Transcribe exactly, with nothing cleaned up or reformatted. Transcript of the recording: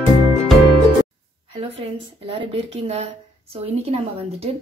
Hello friends, எல்லோரும் எப்படி இருக்கீங்க? ஸோ இன்றைக்கி நம்ம வந்துட்டு